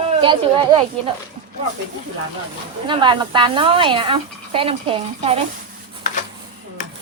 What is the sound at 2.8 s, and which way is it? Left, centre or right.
Speech, centre.